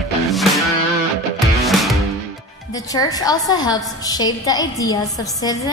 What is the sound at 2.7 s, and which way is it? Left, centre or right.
A woman's voice, centre.